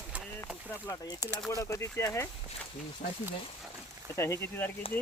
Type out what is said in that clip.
हे दुसरा प्लॉट आहे. याची लागवड कधीची आहे? ही सारखीच आहे. अच्छा, हे किती तारखेची?